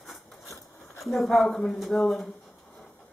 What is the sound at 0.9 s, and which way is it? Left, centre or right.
Speech, centre.